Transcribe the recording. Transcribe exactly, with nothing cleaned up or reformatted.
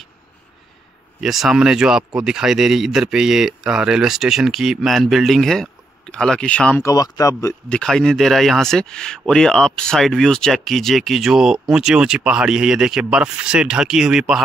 ये सामने जो आपको दिखाई दे रही इधर पे ये रेलवे स्टेशन की मेन बिल्डिंग है। हालांकि शाम का वक्त अब दिखाई नहीं दे रहा है यहाँ से। और ये आप side views check कीजिए कि जो ऊंची ऊंची पहाड़ी है, ये देखिए बर्फ़ से ढकी हुई पहाड़।